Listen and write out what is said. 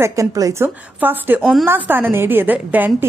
Second പ്ലേസും first ഒന്നാം സ്ഥാനം നേടിയത് ഡെൻ.